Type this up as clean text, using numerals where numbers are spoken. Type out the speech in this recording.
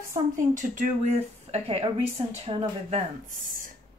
Something to do with, okay, a recent turn of events.